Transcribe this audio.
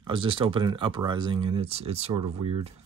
I was just opening Uprising, and it's sort of weird.